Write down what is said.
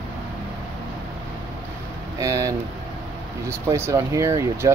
And you just place it on here, you adjust.